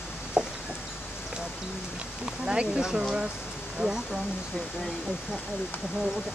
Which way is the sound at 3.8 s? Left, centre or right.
Right.